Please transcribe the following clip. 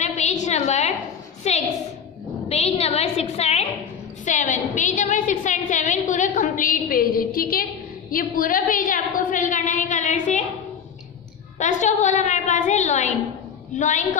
Page number 6, page number 6 and 7, page number 6 and 7 पूरा complete page है, ठीक है। ये पूरा पेज आपको फिल करना है कलर से। First of all हमारे पास है लॉइन। लॉइन।